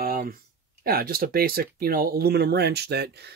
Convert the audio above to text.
Yeah, just a basic, you know, aluminum wrench that